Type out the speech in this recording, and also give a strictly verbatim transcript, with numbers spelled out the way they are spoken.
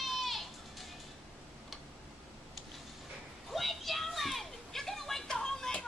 Quit yelling! You're gonna wake the whole neighborhood!